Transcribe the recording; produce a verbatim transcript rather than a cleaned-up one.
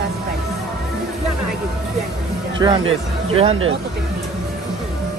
Last price. three hundred. three hundred.